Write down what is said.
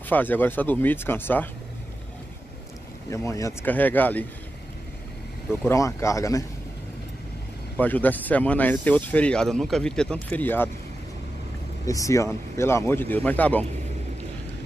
Fazer agora é só dormir, descansar. E amanhã descarregar ali. Procurar uma carga, né? Pra ajudar essa semana ainda ter outro feriado. Eu nunca vi ter tanto feriado esse ano, pelo amor de Deus. Mas tá bom.